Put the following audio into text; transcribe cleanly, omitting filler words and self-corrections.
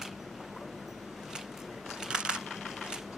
(no speech)